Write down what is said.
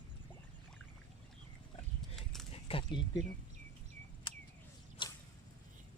กัดอีกด้วยครับ